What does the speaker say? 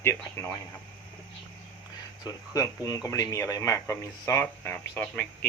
เยอะผัดน้อยนะครับ ส่วนเครื่องปรุงก็ไม่ได้มีอะไรมากก็มีซอสนะครับซอสแม็กก